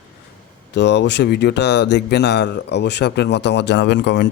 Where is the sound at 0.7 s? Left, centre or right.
Left.